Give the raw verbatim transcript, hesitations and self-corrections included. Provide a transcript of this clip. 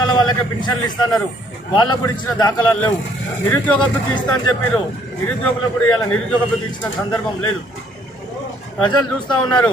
వాళ్ళకి పెన్షన్లు ఇస్తున్నారు, వాళ్ళకు కూడా ఇచ్చిన దాఖలాలు లేవు. నిరుద్యోగ భృతి ఇస్తా అని చెప్పారు, నిరుద్యోగులకు కూడా ఇవాళ నిరుద్యోగ భృతి ఇచ్చిన సందర్భం లేదు. ప్రజలు చూస్తూ ఉన్నారు.